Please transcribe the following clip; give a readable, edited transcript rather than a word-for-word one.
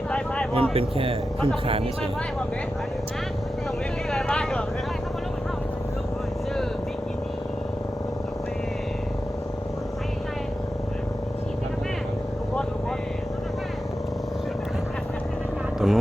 นี่มันเป็นแค่ขึ้นคานเฉย ตรง